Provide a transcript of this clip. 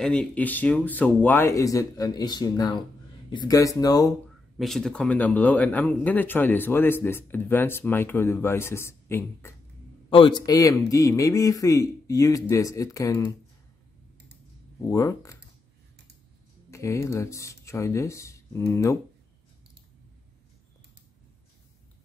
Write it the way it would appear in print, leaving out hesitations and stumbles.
Any issue. So why is it an issue now? If you guys know, make sure to comment down below. And I'm gonna try this. What is this? Advanced Micro Devices Inc. Oh, it's AMD. Maybe if we use this, it can work. Okay, let's try this. Nope.